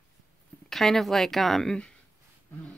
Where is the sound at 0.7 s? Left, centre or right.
Centre.